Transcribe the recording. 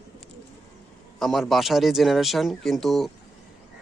আমার বাসারই জেনারেশন, কিন্তু।